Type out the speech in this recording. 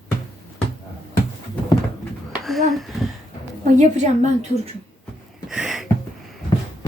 Ben yapacağım, ben Türk'üm.